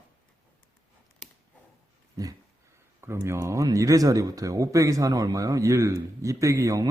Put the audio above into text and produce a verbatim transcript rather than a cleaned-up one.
예. 그러면 일의 자리부터요. 오 빼기 사는 얼마요? 일, 이 빼기 영은